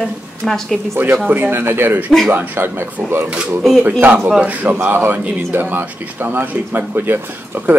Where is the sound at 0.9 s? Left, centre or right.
Right.